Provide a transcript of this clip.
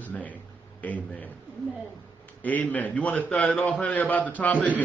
Name. Amen. Amen. Amen. You want to start it off, honey, about the topic?